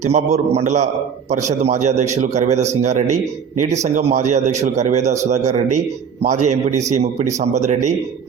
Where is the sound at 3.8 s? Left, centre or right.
Right.